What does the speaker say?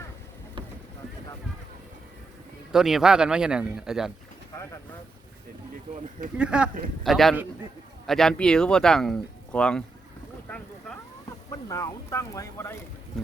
ตัวนี้พากันมาเฮ็ดหยังนี่อาจารย์ พากันมาเห็นอิเล็กโทรน อาจารย์ปี้คือบ่ตั้งของ ตั้งดูครับ มันหนาวตั้งไว้บ่ได้